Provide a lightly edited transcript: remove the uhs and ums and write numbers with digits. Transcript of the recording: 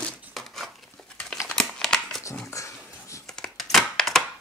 Так.